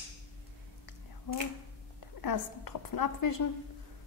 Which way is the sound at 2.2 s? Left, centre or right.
Left.